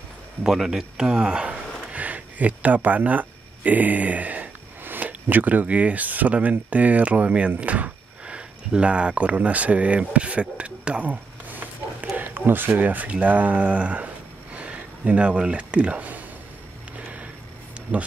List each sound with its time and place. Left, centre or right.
0.4 s speech: centre; by 16.3 s right
17.9 s speech: right